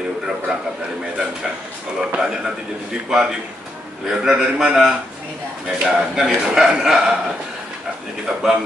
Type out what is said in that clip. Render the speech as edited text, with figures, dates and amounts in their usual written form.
Lyodra berangkat dari Medan kan. Kalau tanya nanti jadi Dipa, Lyodra dari mana? Medan. Medan kan gitu kan. Artinya kita bangga.